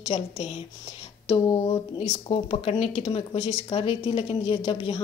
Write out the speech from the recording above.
चलते हैं। तो इसको पकड़ने की तो मैं कोशिश कर रही थी, लेकिन ये जब यहाँ।